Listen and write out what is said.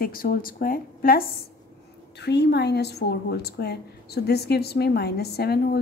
6 whole square plus 3 minus 4 whole square. So this gives me minus 7 whole